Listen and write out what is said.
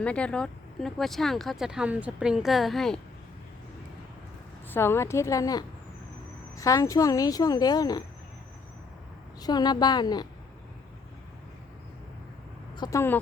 ไม่ได้รดนึกว่าช่างเขาจะทำสปริงเกอร์ให้2 อาทิตย์แล้วเนี่ย ค้างช่วงนี้ช่วงเดียวเนี่ย ช่วงหน้าบ้านเนี่ย เขาต้องมา